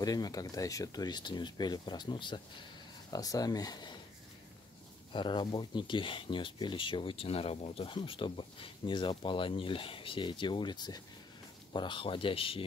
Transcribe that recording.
Время, когда еще туристы не успели проснуться, а сами работники не успели еще выйти на работу, ну, чтобы не заполонили все эти улицы проходящие.